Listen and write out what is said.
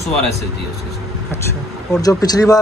बार SSD है उसके साथ। अच्छा, और जो पिछली बार?